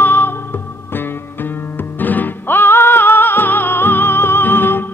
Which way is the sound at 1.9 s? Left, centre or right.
Left.